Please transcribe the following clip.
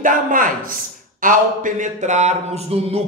Ainda mais ao penetrarmos no núcleo.